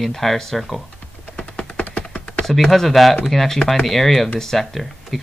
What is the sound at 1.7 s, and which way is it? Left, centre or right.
Typing, left.